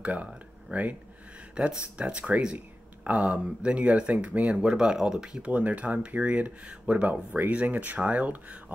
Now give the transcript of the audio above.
God, right? That's crazy. Then you got to think, man, what about all the people in their time period? What about raising a child?